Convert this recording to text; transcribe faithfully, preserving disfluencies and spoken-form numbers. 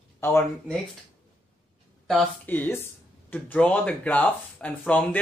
Our next task is to draw the graph, and from there.